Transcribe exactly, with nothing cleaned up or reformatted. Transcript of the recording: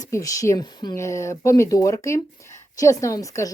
Співші е, помідорки. Чесно вам скажу,